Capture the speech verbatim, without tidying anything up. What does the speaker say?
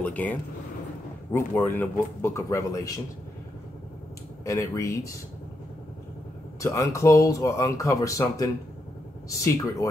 Again, root word in the book, book of Revelation, and it reads, to unclose or uncover something secret or